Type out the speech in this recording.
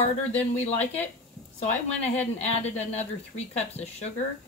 Harder than we like it. So I went ahead and added another 3 cups of sugar.